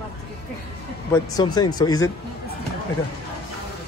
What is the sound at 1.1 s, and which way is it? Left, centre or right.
Speech, centre.